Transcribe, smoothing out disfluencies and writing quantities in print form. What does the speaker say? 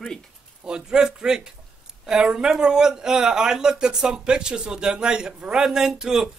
Creek. Oh, Drift Creek. I remember when I looked at some pictures of them, and I ran into